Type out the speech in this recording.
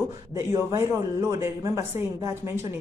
Your viral load, I remember saying that, mentioning.